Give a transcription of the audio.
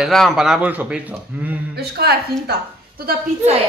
Zdaj imam pa najboljšo pico. Veš, kaj je finta? Tota pica je.